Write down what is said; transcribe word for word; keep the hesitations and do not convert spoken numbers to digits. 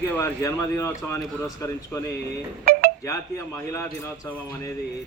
వారి జన్మదినోత్సవాన్ని పురస్కరించుకొని జాతీయ మహిళా దినోత్సవం అనేది.